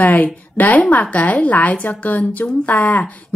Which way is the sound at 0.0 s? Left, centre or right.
Left.